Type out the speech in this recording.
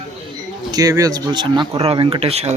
KVS bulls అన్న, కుర్రా వెంకటేష్ యాదవ్.